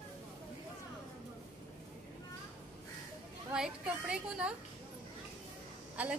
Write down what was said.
White कपड़े को ना अलग।